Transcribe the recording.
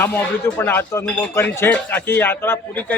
નામ વાપર્યું હતું, પણ આ તો અનુભવ કરી છે. આખી યાત્રા પૂરી કરી.